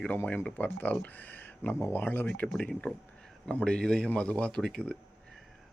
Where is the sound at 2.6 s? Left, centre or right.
Left.